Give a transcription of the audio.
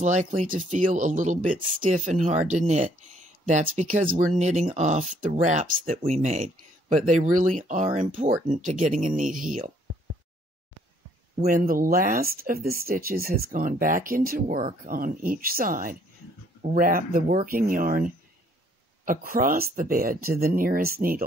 Likely to feel a little bit stiff and hard to knit. That's because we're knitting off the wraps that we made, but they really are important to getting a neat heel. When the last of the stitches has gone back into work on each side, wrap the working yarn across the bed to the nearest needle.